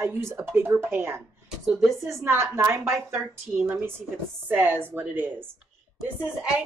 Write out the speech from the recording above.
I use a bigger pan. So this is not 9 by 13. Let me see if it says what it is. This is